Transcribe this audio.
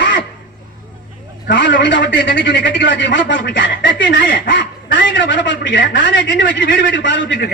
கால்ல விழுந்தா மட்டும் என் தங்கச்சி உன்னை கட்டிக்கலாம் சொல்லி மனப்பால் குடிக்காத. நாய நாயங்கிற மனப்பால் குடிக்கிறேன். நானே டின்னு வச்சுட்டு வீடு வீட்டுக்கு பால் ஊத்திட்டு இருக்கேன்.